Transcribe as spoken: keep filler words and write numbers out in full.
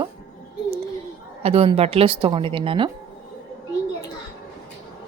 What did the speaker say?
ಅದು ಒಂದು ಬಟ್ಲಸ್ ತೊಗೊಂಡಿದ್ದೀನಿ ನಾನು.